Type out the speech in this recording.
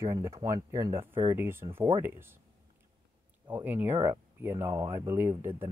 During the 30s and 40s. Oh, in Europe, you know, I believe that the